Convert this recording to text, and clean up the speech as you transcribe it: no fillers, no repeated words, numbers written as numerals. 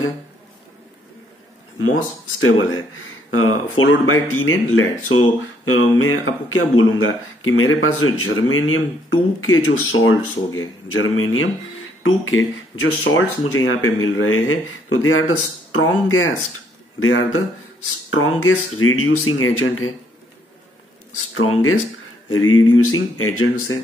है, most stable है, followed by tin and lead. So मैं आपको क्या बोलूंगा कि मेरे पास जो जर्मेनियम 2 के जो सॉल्ट्स हो गए, जर्मेनियम 2 के जो सॉल्ट्स मुझे यहाँ पे मिल रहे हैं, तो they are the strongest reducing agent है, strongest reducing agents है।